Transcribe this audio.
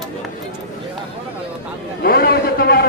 మూడవ జత వారు.